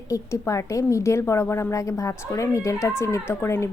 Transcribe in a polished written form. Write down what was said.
একটি পার্টে মিডল বরাবর আমরা আগে ভাঁজ করে মিডলটা চিহ্নিত করে নিব।